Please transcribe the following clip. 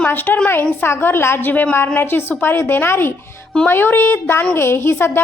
Mastermind सागरला जीवे मारण्याची सुपारी देणारी मयुरी दानगे ही सध्या.